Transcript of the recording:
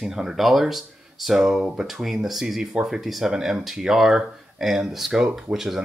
$1,600. So between the CZ457 MTR and the scope, which is an